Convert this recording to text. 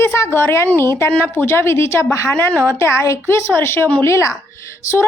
सागर यांनी त्यांना पूजाविधीच्या बहाण्यानं त्या 21 वर्षीय मुलीला सुरत.